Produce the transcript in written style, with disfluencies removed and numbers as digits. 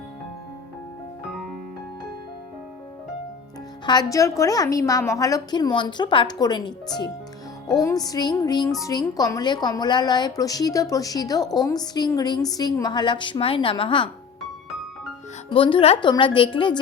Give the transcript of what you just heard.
হাত জোড় করে আমি মা মহালক্ষ্মীর মন্ত্র পাঠ করে নিচ্ছি। ওং শ্রীং হ্রিং শ্রীং কমলে কমলালয়ে প্রসীদ প্রসীদ ওং শ্রীং হ্রিং শ্রীং মহালক্ষ্মায় নমঃ। বন্ধুরা, তোমরা দেখলে যে